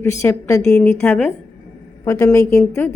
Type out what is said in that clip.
শেপটা দিয়ে নিতে হবে। প্রথমেই কিন্তু।